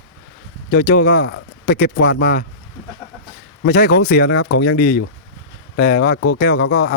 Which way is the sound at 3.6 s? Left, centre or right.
Left.